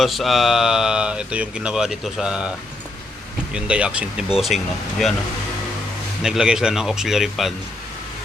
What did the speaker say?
Ito yung ginawa dito sa Hyundai Accent ni Bossing, no. Yan, no. Naglagay sila ng auxiliary fan.